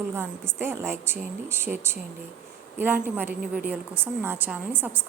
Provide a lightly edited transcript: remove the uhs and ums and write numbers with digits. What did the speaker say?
అనిపిస్తే లైక్ చేయండి, షేర్ చేయండి. ఇలాంటి మరిన్ని వీడియోల కోసం నా ఛానల్ని సబ్స్క్రైబ్.